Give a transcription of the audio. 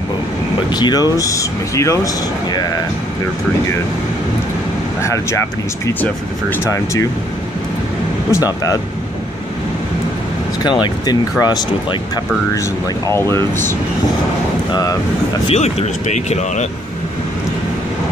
Mojitos? Yeah, they were pretty good. I had a Japanese pizza for the first time too. It was not bad. It's kind of like thin crust with like peppers and like olives. I feel like there's bacon on it.